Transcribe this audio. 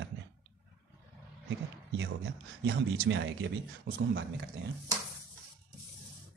आपने, ठीक है, ये हो गया। यहाँ बीच में आएगी अभी, उसको हम बाद में करते हैं।